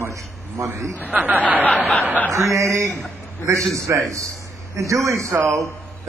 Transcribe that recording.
Much money, creating mission space. In doing so,